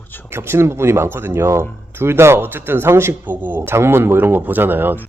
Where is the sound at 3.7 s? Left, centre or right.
Right.